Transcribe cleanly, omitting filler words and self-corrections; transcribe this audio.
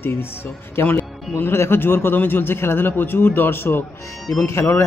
দৃশ্য কেমন বন্ধুরা দেখো, জোর কদমে চলছে খেলাধুলা, প্রচুর দর্শক এবং খেলোয়াড়রা।